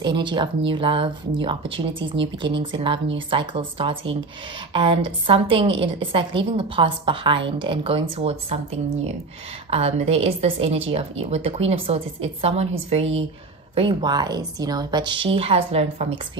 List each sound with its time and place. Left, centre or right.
0.0 s a woman's voice: centre
9.7 s a woman's voice: right